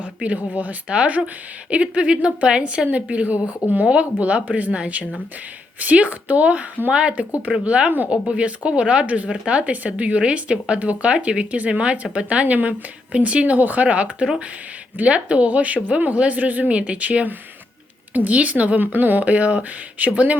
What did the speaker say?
Пільгового стажу, і, відповідно, пенсія на пільгових умовах була призначена. Всі, хто має таку проблему, обов'язково раджу звертатися до юристів, адвокатів, які займаються питаннями пенсійного характеру, для того, щоб ви могли зрозуміти, чи дійсно ви, ну, щоб вони.